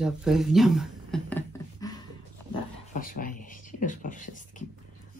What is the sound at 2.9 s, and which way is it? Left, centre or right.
Beatboxing, left.